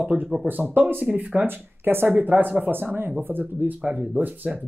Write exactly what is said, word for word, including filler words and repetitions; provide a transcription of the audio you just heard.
Fator de proporção tão insignificante que essa arbitragem você vai falar assim, ah, não, vou fazer tudo isso por causa de dois por cento,